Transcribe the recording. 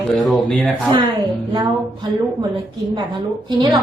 โดยโรคนี้นะครับ ใช่ แล้วทะลุหมดเลยกินแบบทะลุ ทีนี้เรา